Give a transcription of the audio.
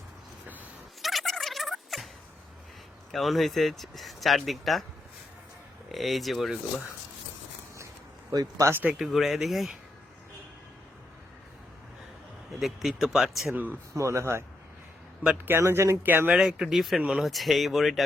কেমন হয়েছে চারদিকটা? এই যে বড়িগুলো, ওই পাশটা একটু ঘুরে দেখাই, দেখতেই তো পারছেন মনে হয়, বাট কেন জানি ক্যামেরা একটু ডিফারেন্ট মনে হচ্ছে এই বড়িটা।